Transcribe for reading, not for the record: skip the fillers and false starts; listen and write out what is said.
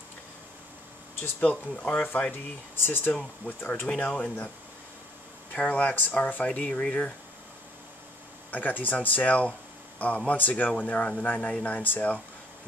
Just built an RFID system with Arduino and the Parallax RFID reader. I got these on sale months ago when they were on the $9.99 sale.